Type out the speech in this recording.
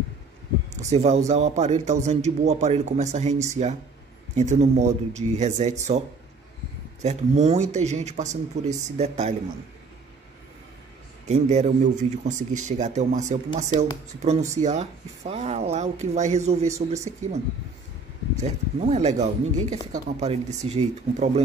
Você vai usar o aparelho, tá usando de boa, o aparelho começa a reiniciar, entra no modo de reset só, certo? Muita gente passando por esse detalhe, mano. Quem dera o meu vídeo conseguisse chegar até o Marcel, pro Marcel se pronunciar e falar o que vai resolver sobre isso aqui, mano. Certo? Não é legal, ninguém quer ficar com um aparelho desse jeito, com problema.